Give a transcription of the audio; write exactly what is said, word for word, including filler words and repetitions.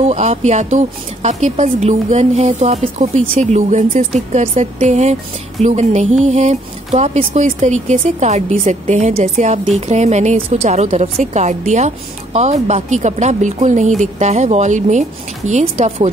आप या तो आपके पास ग्लू गन है तो आप इसको पीछे ग्लू गन से स्टिक कर सकते हैं, ग्लू गन नहीं है तो आप इसको इस तरीके से काट भी सकते हैं। जैसे आप देख रहे हैं मैंने इसको चारों तरफ से काट दिया और बाकी कपड़ा बिल्कुल नहीं दिखता है, वॉल में ये स्टफ हो।